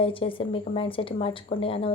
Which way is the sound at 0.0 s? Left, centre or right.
Centre.